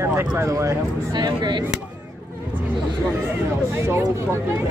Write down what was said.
I'm Nick, by the way. I am Grace. So fucking.